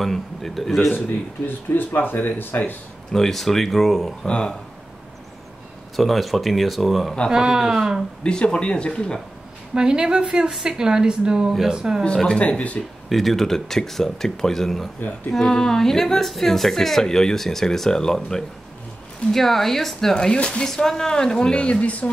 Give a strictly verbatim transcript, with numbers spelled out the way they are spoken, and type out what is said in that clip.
It, it Two years doesn't. already. Two years, two years plus like that size. No, it slowly grow. Huh? Ah, So now it's fourteen years old lah. Ah, fourteen years. Ah. This year fourteen years exactly lah. But he never feel sick lah, this dog. Yeah. That's why. I think This is first time he feel sick. This is due to the ticks, uh, tick poison. Uh. Yeah, tick poison. Ah, he never feels sick. Insecticide, you use insecticide a lot, right? Yeah, I use the I use this one lah. Only Yeah. this one.